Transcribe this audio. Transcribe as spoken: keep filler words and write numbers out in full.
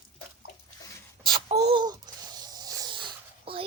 Oh!